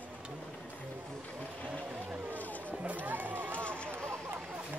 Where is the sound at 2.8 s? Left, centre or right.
Right.